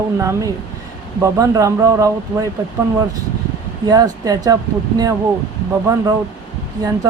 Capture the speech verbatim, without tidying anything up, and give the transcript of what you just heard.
नामे बबन रामराव राऊत, वय पचपन वर्ष, यास त्याच्या पुतण्या व बबन राऊत यांचा.